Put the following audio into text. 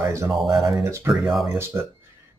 and all that. I mean, it's pretty obvious, but